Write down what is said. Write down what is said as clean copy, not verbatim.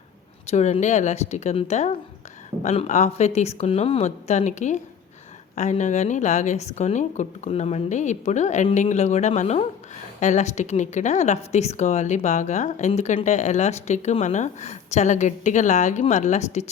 చూడండి, ఎలాస్టిక్ అంతా మనం హాఫే తీసుకున్నాం మొత్తానికి, అయినా కానీ లాగేసుకొని కుట్టుకున్నామండి. ఇప్పుడు ఎండింగ్లో కూడా మనం ఎలాస్టిక్ని ఇక్కడ రఫ్ తీసుకోవాలి బాగా, ఎందుకంటే ఎలాస్టిక్ మనం చాలా గట్టిగా లాగి మరలా స్టిచ్.